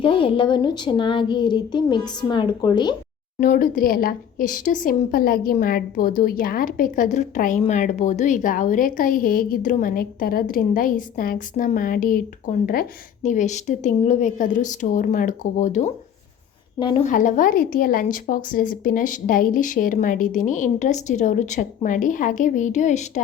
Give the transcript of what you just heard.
ಈಗ ಎಲ್ಲವನ್ನು ಚೆನ್ನಾಗಿ ಈ ರೀತಿ ಮಿಕ್ಸ್ ಮಾಡ್ಕೊಳ್ಳಿ. ನೋಡಿದ್ರಿ ಅಲ್ಲ, ಎಷ್ಟು ಸಿಂಪಲ್ಲಾಗಿ ಮಾಡ್ಬೋದು, ಯಾರು ಬೇಕಾದರೂ ಟ್ರೈ ಮಾಡ್ಬೋದು. ಈಗ ಅವರೆಕಾಯಿ ಹೇಗಿದ್ದರೂ ಮನೆಗೆ ತರೋದ್ರಿಂದ ಈ ಸ್ನ್ಯಾಕ್ಸ್ನ ಮಾಡಿ ಇಟ್ಕೊಂಡ್ರೆ ನೀವು ಎಷ್ಟು ತಿಂಗಳು ಬೇಕಾದರೂ ಸ್ಟೋರ್ ಮಾಡ್ಕೋಬೋದು. ನಾನು ಹಲವಾರು ರೀತಿಯ ಲಂಚ್ ಬಾಕ್ಸ್ ರೆಸಿಪಿನ ಡೈಲಿ ಶೇರ್ ಮಾಡಿದ್ದೀನಿ. ಇಂಟ್ರೆಸ್ಟ್ ಇರೋರು ಚೆಕ್ ಮಾಡಿ. ಹಾಗೆ ವಿಡಿಯೋ ಇಷ್ಟ.